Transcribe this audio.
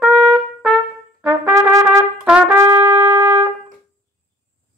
(no speech)